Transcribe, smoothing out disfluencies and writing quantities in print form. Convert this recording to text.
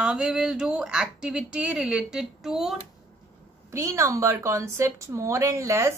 Now we will do activity related to pre-number concept, more and less.